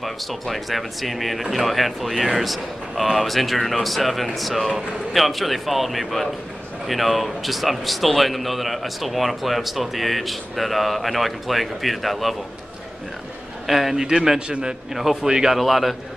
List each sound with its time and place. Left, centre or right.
0.0 s speech: centre
13.7 s a man's voice: centre
15.5 s speech: centre